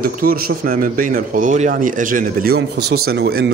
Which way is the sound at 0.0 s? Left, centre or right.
Right.